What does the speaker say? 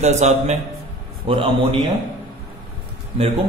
है साथ में, और अमोनिया मेरे को।